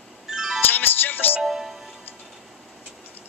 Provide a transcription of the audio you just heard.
Thomas Jefferson.